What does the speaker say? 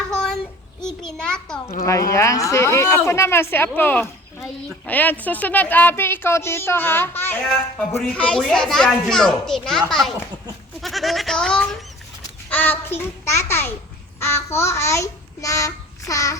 Dahon ipinatong. Ayan, si Apo naman, si Apo. Ayan, susunod, Abi, ikaw dito, ha? Kaya paborito Kay ko yan si Angelo. sarap ng tinapay. Lutong aking tatay. Ako ay nasa